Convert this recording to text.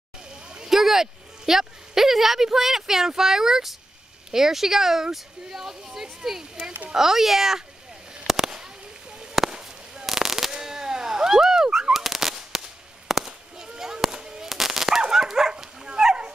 You're good. Yep. This is Happy Planet Phantom Fireworks. Here she goes. 2016. Oh, yeah. Woo!